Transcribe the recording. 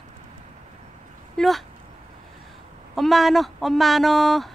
일로와. 엄마 안어, 엄마 안어.